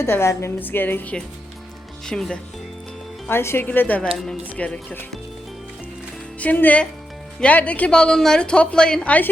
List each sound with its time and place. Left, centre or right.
0.0 s a woman's voice: left
2.0 s speech: centre
3.2 s speech: left
6.4 s speech: centre